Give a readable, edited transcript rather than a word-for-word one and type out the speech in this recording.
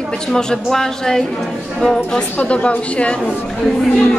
Być może Błażej, bo spodobał się.